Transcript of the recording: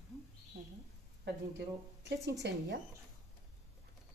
غادي نديرو 30 ثانية.